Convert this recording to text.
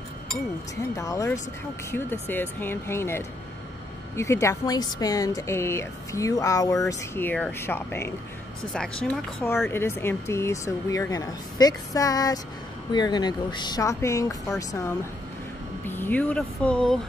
Ooh, $10. Look how cute this is, hand painted. You could definitely spend a few hours here shopping. This is actually my cart. It is empty, so we are gonna fix that. We are gonna go shopping for some beautiful